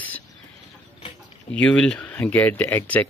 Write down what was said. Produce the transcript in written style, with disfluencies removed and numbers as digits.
You will get the exact.